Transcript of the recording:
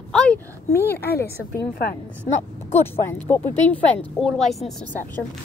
Me and Ellis have been friends. Not good friends, but we've been friends all the way since reception.